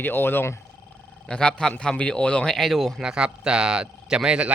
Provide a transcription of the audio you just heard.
ดีโอลง นะครับทำวิดีโอลงให้ดูนะครับ แต่จะไม่